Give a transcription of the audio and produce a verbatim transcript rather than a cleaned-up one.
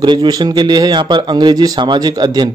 Graduation के लिए है। यहाँ पर अंग्रेजी, सामाजिक अध्ययन।